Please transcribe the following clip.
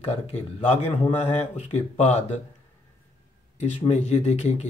करके लॉगिन होना है। उसके बाद इसमें ये देखें कि।